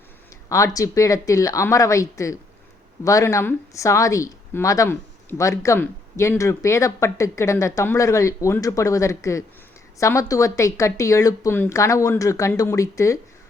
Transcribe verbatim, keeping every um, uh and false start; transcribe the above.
ஆட்சிப் பீடத்தில் அமர வைத்து வருணம், சாதி, மதம், வர்க்கம் என்று பேதப்பட்டுக் கிடந்த தமிழர்கள் ஒன்றுபடுவதற்கு சமத்துவத்தைக் கட்டி எழுப்பும் கனவொன்று கண்டு முடித்து.